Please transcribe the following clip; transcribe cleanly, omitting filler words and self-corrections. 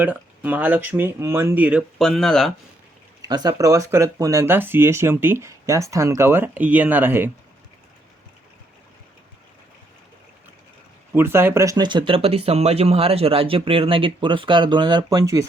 महालक्ष्मी मंदिर पन्हाळा असा प्रवास करत पुन्हा एकदा CSMT या स्थानकावर येणार आहे. पुढचा आहे प्रश्न, छत्रपती संभाजी महाराज राज्य प्रेरणागीत पुरस्कार 2025.